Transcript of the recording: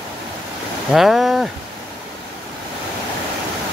아.